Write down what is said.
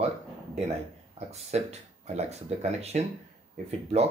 Or deny. Accept, I'll accept the connection. If it blocks,